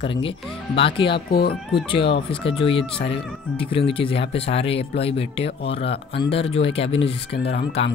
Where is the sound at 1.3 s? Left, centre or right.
Left.